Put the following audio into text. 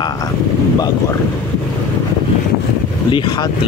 Bagor. Lihat.